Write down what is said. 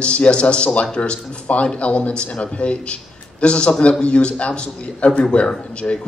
CSS selectors and find elements in a page. This is something that we use absolutely everywhere in jQuery.